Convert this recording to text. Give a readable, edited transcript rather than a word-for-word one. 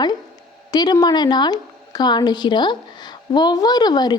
திருமண நாள் காணுகிற ஒவ்வொருவருக்கும்.